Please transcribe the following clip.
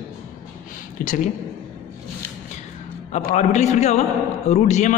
तो चलिए अब ऑर्बिटल स्पीड क्या होगा, root G M.